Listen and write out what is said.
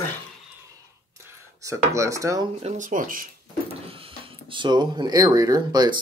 Set the glass down and let's watch. So an aerator, by its